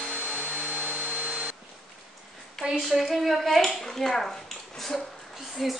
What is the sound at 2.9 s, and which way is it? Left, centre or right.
A woman's voice, centre.